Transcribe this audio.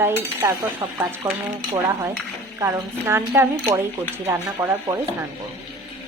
তাই তারপর সব কাজকর্ম করা হয়, কারণ স্নানটা আমি পরেই করছি, রান্না করার পরে স্নান করব।